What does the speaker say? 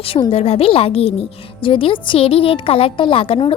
সুন্দরভাবে লাগিয়ে নিই। যদিও চেরি রেড কালারটা লাগানোর